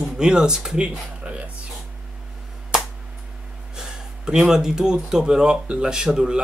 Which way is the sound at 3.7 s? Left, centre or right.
Centre.